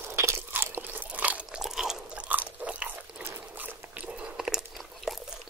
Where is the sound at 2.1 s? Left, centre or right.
Right.